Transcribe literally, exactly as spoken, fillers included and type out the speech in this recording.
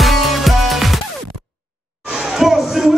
Force.